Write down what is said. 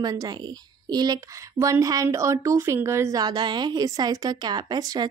बन जाएगी। ये like one hand और टू फिंगर्स ज़्यादा हैं, इस साइज़ का कैप है। स्ट्रेच।